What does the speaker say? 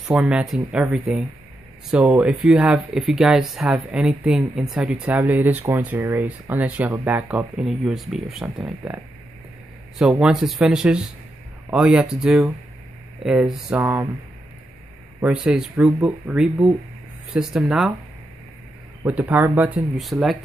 Formatting everything. So if you guys have anything inside your tablet, it is going to erase unless you have a backup in a USB or something like that. So once it finishes, all you have to do is where it says reboot system now, with the power button, you select.